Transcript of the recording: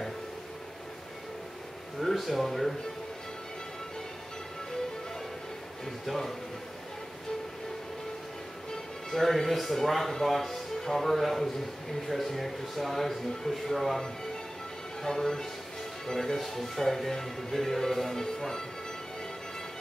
Rear cylinder is done. Sorry you missed the rocker box cover. That was an interesting exercise, and the push rod covers, but I guess we'll try again with the video on the front.